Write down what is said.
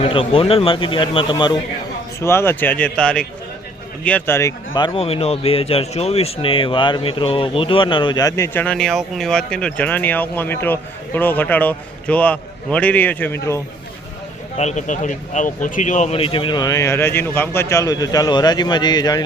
મિત્રો, ગોંડલ માર્કેટ યાર્ડમાં તમારું સ્વાગત છે. આજે તારીખ 11 તારીખ, 12મો મહિનો 2024ને વાર મિત્રો બુધવારના રોજ આજની ચણાની આવકની વાત કરીએ તો ચણાની આવકમાં મિત્રો થોડો ઘટાડો જોવા મળી રહ્યો છે. મિત્રો, કાલ કરતાં થોડી આવક ઓછી જોવા મળી છે. મિત્રો, અને હરાજીનું કામકાજ ચાલુ છે, તો ચાલો હરાજીમાં જઈએ, જાણી.